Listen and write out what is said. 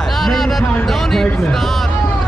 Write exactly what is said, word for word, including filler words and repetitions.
No, no, no, don't even start.